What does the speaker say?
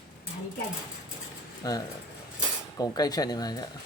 ဒါလေးကြိုက် အဲကုန်ကြိုက်ဖြတ်နေမှာဗျ။